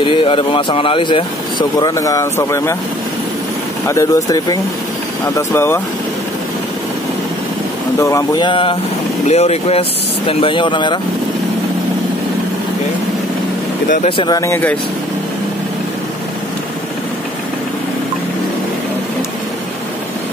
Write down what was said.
Jadi ada pemasangan alis ya, seukuran dengan stop lampnya. Ada dua stripping atas bawah. Untuk lampunya beliau request standby-nya warna merah. Oke. Kita tesin runningnya guys.